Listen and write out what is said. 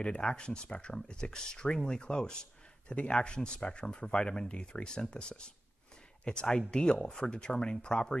Action spectrum is extremely close to the action spectrum for vitamin D3 synthesis. It's ideal for determining proper